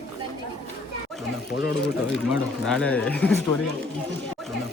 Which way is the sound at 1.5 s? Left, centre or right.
Left.